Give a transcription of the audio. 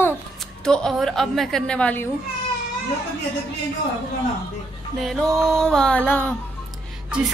तो और अब मैं करने वाली हूँ नैनो वाला। जिस।